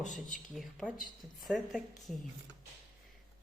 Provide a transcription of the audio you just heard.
Трошечки їх, бачите, це такі.